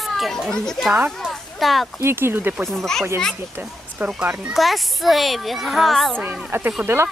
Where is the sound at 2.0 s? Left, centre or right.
Right.